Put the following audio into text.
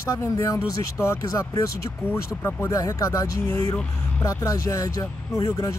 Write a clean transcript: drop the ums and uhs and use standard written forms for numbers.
Está vendendo os estoques a preço de custo para poder arrecadar dinheiro para a tragédia no Rio Grande.